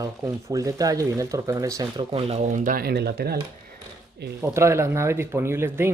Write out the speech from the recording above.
Con full detalle, viene el torpedo en el centro con la onda en el lateral. Otra de las naves disponibles de